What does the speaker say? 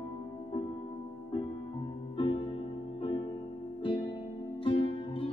(no speech)